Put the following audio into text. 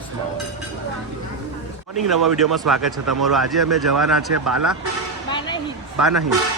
Morning, નવા વિડીયોમાં સ્વાગત છે તમારું. આજે અમે જવાના છે બાના હિલ્સ. બાના હિલ્સ.